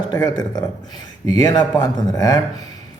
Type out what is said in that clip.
ಅಷ್ಟೇ ಹೇಳ್ತಿರ್ತಾರೆ. ಈಗೇನಪ್ಪ ಅಂತಂದರೆ.